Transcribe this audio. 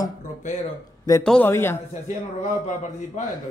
Ropero. De todo había. Se hacían los rogados para participar.